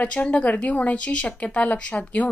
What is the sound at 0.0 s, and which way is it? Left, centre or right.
Speech, left.